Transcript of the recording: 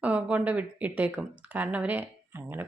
കൊണ്ട് ഇട്ടേക്കും. കാരണം അവരെ അങ്ങനെ.